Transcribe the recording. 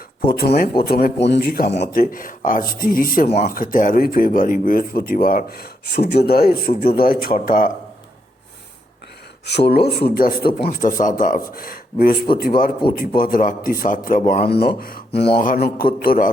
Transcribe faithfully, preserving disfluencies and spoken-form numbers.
প্রথমে প্রথমে পঞ্জিকা মতে আজ তিরিশে মাঘ তেরোই ফেব্রুয়ারি বৃহস্পতিবার, সূর্যোদয় সূর্যোদয় ছটা ষোলো, সূর্যাস্ত পাঁচটা সাতাশ। বৃহস্পতিবার প্রতিপদ রাত্রি সাতটা বাহান্ন, মঘা নক্ষত্র রাত।